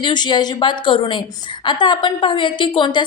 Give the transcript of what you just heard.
दिवशी अजिबात करू नये. आता आपण पाहूयात की कोणत्या.